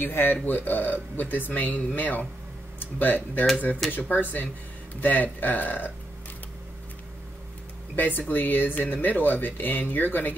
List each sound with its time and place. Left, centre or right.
0.0 s speech: left
7.9 s speech: left